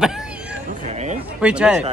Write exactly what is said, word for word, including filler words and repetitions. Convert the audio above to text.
Okay. Wait, try it.